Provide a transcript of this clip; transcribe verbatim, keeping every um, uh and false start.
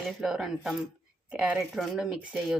Cauliflower అంటాం, carrot రెండు mix చేయొచ్చు.